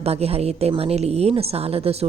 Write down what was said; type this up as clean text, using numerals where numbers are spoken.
ಬಗೆಹರಿಯುತ್ತೆ. ಮನೇಲಿ ಏನು ಸಾಲದ.